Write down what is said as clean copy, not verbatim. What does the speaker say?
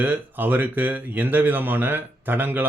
அவருக்கு எந்த விதமான தடங்களா.